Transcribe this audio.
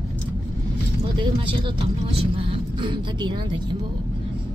Bố tứ mà sẽ tôi tắm nó chỉ mà ta kỳ nó tại kiếm bộ.